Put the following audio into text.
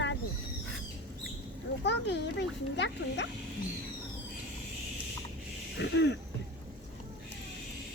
물고기 입이 진짜 큰데?